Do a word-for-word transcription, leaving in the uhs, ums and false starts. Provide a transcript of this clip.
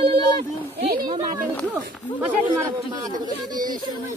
म मातेको छु, कसरी।